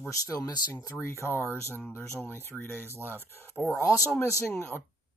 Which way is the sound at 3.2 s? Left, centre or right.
Left.